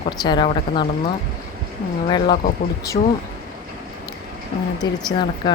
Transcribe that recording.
കുറച്ച് നേരം അവിടെയൊക്കെ നടന്ന് വെള്ളമൊക്കെ കുടിച്ചു. അങ്ങനെ തിരിച്ച് നടക്കുക.